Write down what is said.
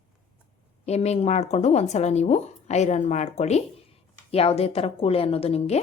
Hemming ಮಾಡಿಕೊಂಡು ಒಂದು ಸಲ ನೀವು ಐರನ್ ಮಾಡ್ಕೊಳ್ಳಿ. ಯಾವುದೇ ಥರ ಕೂಳೆ ಅನ್ನೋದು ನಿಮಗೆ.